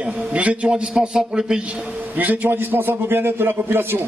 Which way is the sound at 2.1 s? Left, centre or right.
Right.